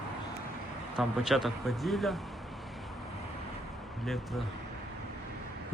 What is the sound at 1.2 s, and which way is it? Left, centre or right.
Speech, centre.